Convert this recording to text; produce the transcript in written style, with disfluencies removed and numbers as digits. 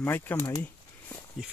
Maicam ahí. Y